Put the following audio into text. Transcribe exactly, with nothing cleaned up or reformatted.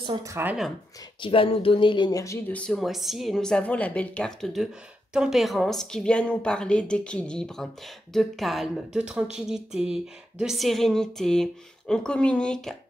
Centrale qui va nous donner l'énergie de ce mois-ci et nous avons la belle carte de tempérance qui vient nous parler d'équilibre, de calme, de tranquillité, de sérénité. On communique.